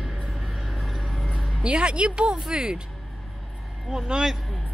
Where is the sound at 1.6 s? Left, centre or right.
Right.